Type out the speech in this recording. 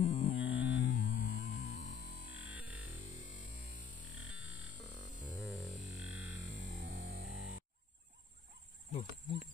Loh.